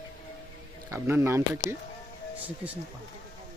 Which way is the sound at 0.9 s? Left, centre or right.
Centre.